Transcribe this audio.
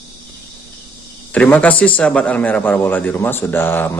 Terima kasih sahabat Almeera Parabola di rumah sudah